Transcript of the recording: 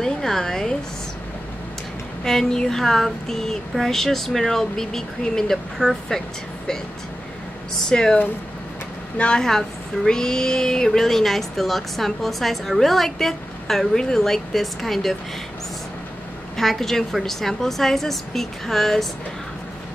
Nice. And you have the Precious Mineral BB Cream in the Perfect Fit. So now I have three really nice deluxe sample size. I really like that. I really like this kind of packaging for the sample sizes because